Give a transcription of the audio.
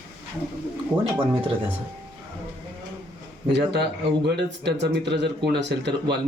कोण आहे पण मित्र त्याचा? म्हणजे आता उघडच त्यांचा मित्र जर कोण असेल तर.